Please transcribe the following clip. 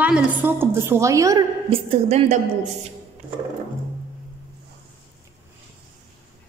واعمل ثقب صغير باستخدام دبوس.